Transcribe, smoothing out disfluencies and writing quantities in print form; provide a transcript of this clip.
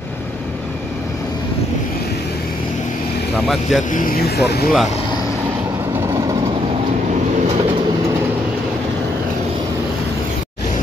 Kramat Jati New Formula.